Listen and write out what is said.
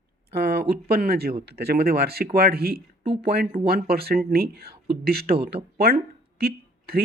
उत्पन्न जे होतं त्याच्यामध्ये वार्षिक वाढ ही 2.1%नी उद्दिष्ट होतं, पण ती 3.